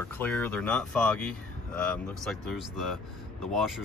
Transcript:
Clear, they're not foggy. Looks like there's the washers.